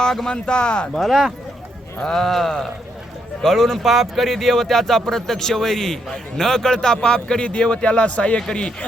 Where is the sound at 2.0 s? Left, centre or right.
Centre.